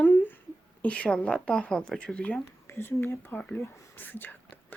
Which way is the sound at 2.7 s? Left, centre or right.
Left.